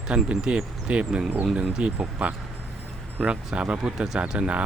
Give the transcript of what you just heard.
ท่านเป็นเทพเทพหนึ่งองค์หนึ่งที่ปกปัก รักษาพระพุทธศาสนา